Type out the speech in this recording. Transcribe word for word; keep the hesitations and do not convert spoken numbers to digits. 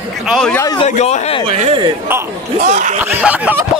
Oh, y'all said go ahead. Go ahead. Oh.